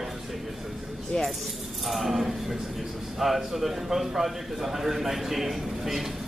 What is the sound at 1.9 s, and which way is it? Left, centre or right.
A man's voice, centre.